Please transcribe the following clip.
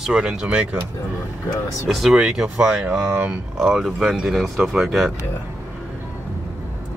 Road in Jamaica. Yeah, man, grass. This is where you can find all the vending and stuff like that. Yeah.